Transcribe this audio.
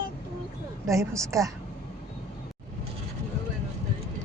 দহি ফুচকা।